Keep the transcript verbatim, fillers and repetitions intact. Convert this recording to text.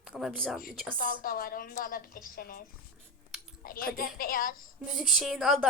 Ama biz almayacağız. Dal da var, onu da alabilirsiniz. Her yerden beyaz. Müzik şeyini al da.